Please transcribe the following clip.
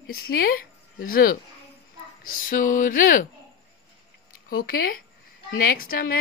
इसलिए र, सुर। Okay, next हम।